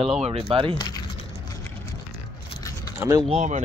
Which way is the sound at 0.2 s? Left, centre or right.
Right.